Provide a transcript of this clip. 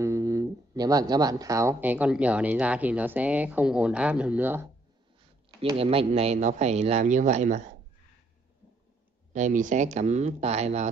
Nếu mà các bạn tháo cái con nhỏ này ra thì nó sẽ không ổn áp được nữa. Những cái mạch này nó phải làm như vậy mà. Đây mình sẽ cắm tải vào.